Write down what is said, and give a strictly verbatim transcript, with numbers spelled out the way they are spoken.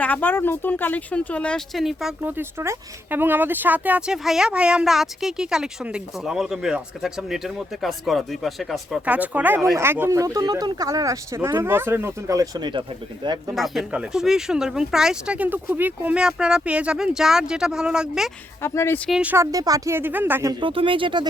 আবারও নতুন কালেকশন চলে আসছে নিপা ক্লথ স্টোরে এবং আমাদের সাথে আছে ভাইয়া। ভাইয়া, আমরা আজকে কি কালেকশন দেখবো? আসসালামু আলাইকুম ভাইয়া, আজকে থাকছে নেটের মধ্যে কাজ করা, দুই পাশে কাজ করা কাজ করা এবং একদম নতুন নতুন কালার আসছে, তাই না ভাইয়া? নতুন বছরের নতুন কালেকশন এটা থাকবে কিন্তু একদম আপডেট কালেকশন, খুবই সুন্দর এবং প্রাইসটা কিন্তু খুবই কমে আপনারা পেয়ে যাবেন। যার যেটা ভালো লাগবে আপনারা স্ক্রিনশট দিয়ে পাঠিয়ে দিবেন। দেখেন প্রথমেই যেটা।